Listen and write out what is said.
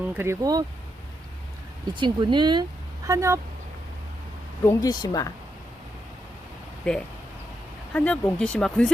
그리고 이 친구는 환엽 롱기시마. 네, 환엽 롱기시마.